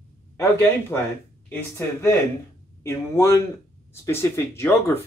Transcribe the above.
Our game plan is to then, in one specific geography,